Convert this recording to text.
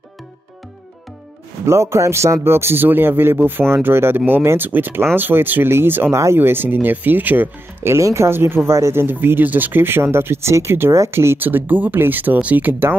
Blockcrime Sandbox is only available for Android at the moment, with plans for its release on iOS in the near future. A link has been provided in the video's description that will take you directly to the Google Play Store so you can download.